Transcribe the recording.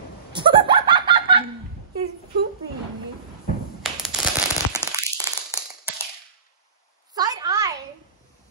He's pooping. Side eye.